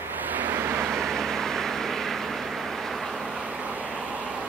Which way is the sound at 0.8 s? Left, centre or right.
Centre.